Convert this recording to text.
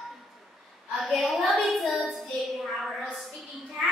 Okay, hello Peter. Today we have a speaking.